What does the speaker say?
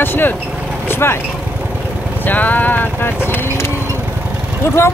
गासिनो मिथिबाय, जा गाज्रि गथ'आ।